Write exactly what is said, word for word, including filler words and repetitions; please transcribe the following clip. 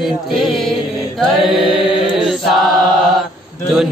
तेरे दर सा।